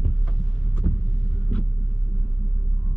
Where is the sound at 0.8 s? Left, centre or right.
Left.